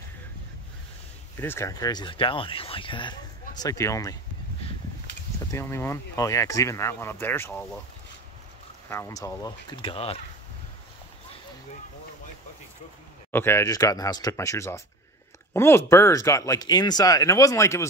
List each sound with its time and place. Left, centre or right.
1.4 s speech: centre
5.5 s speech: centre
8.8 s speech: centre
13.3 s speech: centre